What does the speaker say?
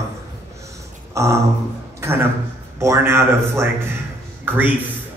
Kind of born out of like grief.